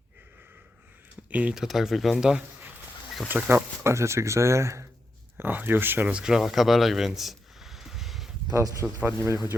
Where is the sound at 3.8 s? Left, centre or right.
Right.